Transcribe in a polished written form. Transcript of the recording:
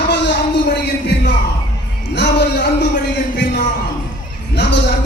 நமது அன்புமணியின் பின்னால், நமது அன்புமணியின் பின்னால், நமது.